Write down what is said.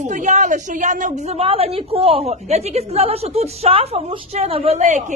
Стояли, що я не обзивала нікого. Я тільки сказала, що тут шафа, мужчина великий.